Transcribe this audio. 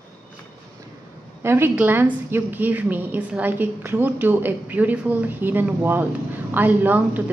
Every glance you give me is like a clue to a beautiful hidden world I long to.